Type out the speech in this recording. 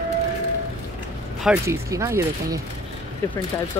हर चीज़ की ना। ये देखेंगे डिफरेंट टाइप्स।